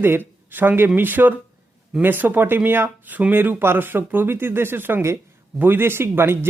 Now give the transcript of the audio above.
সঙ্গে মিশর, মেসোপটেমিয়া, সুমেরু, পারস্য প্রভৃতি দেশের সঙ্গে বৈদেশিক বাণিজ্য।